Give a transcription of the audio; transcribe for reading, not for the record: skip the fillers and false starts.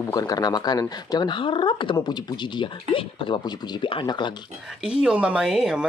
Bukan karena makanan, jangan harap kita mo puji-puji dia. Ih, pake mo puji-puji depe anak lagi. Iyo, mama e, mama.